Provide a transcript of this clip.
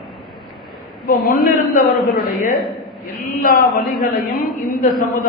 இப்போ முன்னிருந்தவர்களுடைய எல்லா வழிகளையும் இந்த சமுதாயம்.